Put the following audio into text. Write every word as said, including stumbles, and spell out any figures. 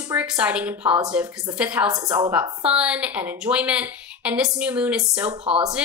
Super exciting and positive because the fifth house is all about fun and enjoyment. And this new moon is so positive.